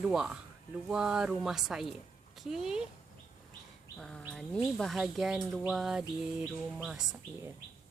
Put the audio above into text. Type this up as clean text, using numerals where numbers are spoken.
Luar rumah saya. Okey. Ha, ni bahagian luar di rumah saya.